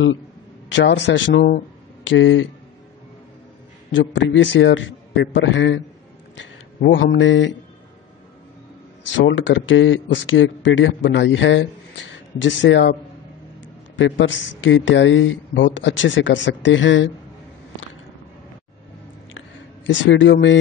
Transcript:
4 सेशनों के जो previous year paper हैं वो हमने सोल्व करके उसकी एक PDF बनाई है, जिससे आप पेपर्स की तैयारी बहुत अच्छे से कर सकते हैं। इस वीडियो में।